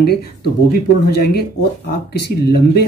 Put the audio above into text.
तो वो भी पूर्ण हो जाएंगे और आप किसी लंबे।